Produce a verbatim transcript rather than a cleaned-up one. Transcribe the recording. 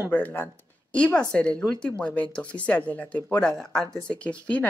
Cumberland iba a ser el último evento oficial de la temporada antes de que finalizara.